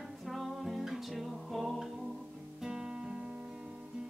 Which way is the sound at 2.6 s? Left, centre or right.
Centre.